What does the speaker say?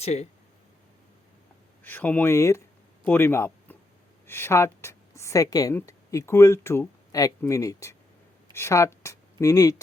সময়ের পরিমাপ। 60 second equal to 1 minute, 60 minute.